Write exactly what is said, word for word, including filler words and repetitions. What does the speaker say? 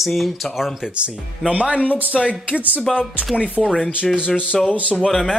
seam to armpit seam. Now mine looks like it's about twenty-four inches or so, so what I'm